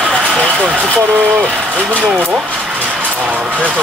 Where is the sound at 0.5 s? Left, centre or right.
Right.